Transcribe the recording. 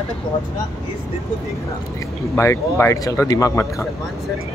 तक पहुंचना, इस दिन को देखना। बाइट बाइट चल रहा, दिमाग मत खा। सलमान सर।